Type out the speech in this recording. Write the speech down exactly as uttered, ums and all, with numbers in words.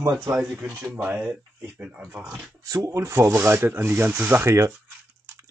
Mal zwei Sekündchen, weil ich bin einfach zu unvorbereitet an die ganze Sache hier.